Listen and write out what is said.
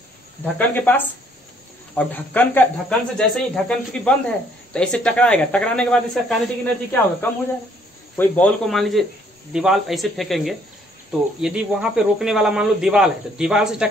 ढक्कन के पास, और ढक्कन से जैसे ही ढक्कन चूंकि बंद है तो ऐसे टकराएगा, टकराने के बाद इसका काइनेटिक एनर्जी क्या होगा, कम हो जाएगा। कोई बॉल को मान लीजिए दीवार ऐसे फेंकेंगे तो यदि वहां पे रोकने वाला मान लो दीवार है तो दीवार से।